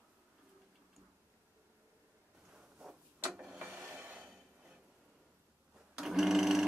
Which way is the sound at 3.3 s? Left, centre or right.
Centre.